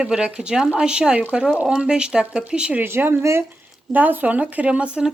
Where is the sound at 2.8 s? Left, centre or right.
Right.